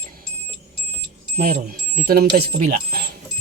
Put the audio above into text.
Mayroon. Dito naman tayo sa kabila.